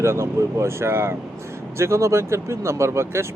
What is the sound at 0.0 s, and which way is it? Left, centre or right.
Speech, right.